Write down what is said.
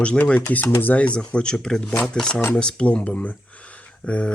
Можливо, якийсь музей захоче придбати саме з пломбами.